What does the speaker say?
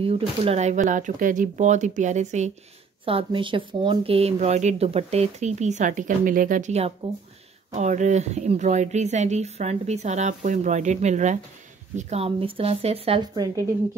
Beautiful arrival आ चुका है जी, बहुत ही प्यारे से साथ में शिफॉन के एम्ब्रॉयडर्ड दुपट्टे, 3 पीस आर्टिकल मिलेगा जी आपको। और एम्ब्रॉयडरीज हैं जी, फ्रंट भी सारा आपको एम्ब्रॉयडर्ड मिल रहा है। ये काम इस तरह से सेल्फ प्रिंटेड इनकी।